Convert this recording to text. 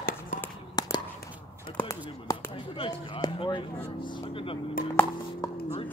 I played with him enough. He's a nice guy. I got nothing against him. Very